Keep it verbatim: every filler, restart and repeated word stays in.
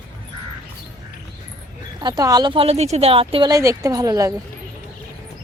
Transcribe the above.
এত আলো ফালো দিচ্ছে, রাত্রিবেলায় দেখতে ভালো লাগে।